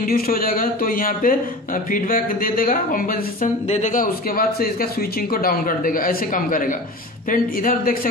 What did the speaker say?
Induced हो जाएगा तो यहाँ पे फीडबैक दे देगा, कॉम्पेंसेशन दे देगा, उसके बाद से इसका स्विचिंग को डाउन कर देगा, ऐसे काम करेगा। फ्रेंड इधर देख सकते।